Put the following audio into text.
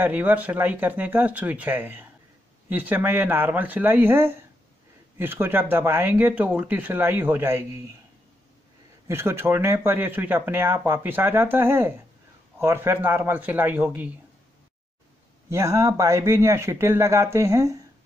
Reverse सिलाई करने का स्विच है। इस समय ये नॉर्मल सिलाई है, इसको जब दबाएंगे तो उल्टी सिलाई हो जाएगी। इसको छोड़ने पर ये स्विच अपने आप वापस आ जाता है और फिर नॉर्मल सिलाई होगी। यहाँ बाइबिन या शिटिल लगाते हैं।